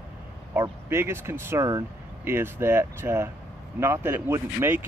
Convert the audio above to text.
Our biggest concern is that not that it wouldn't make